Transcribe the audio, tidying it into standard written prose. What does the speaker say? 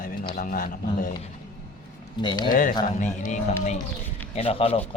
เป็นพลังงานออกมาเลย นี่ เอ้ย คำนี้ นี่คำนี้ เห็นว่าเขาลบ